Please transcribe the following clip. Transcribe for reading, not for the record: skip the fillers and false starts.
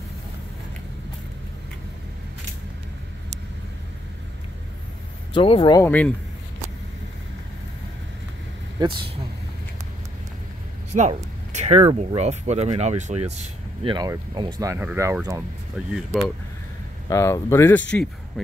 So overall, I mean, it's not terrible rough, but I mean, obviously it's, you know, almost 900 hours on a used boat, but it is cheap.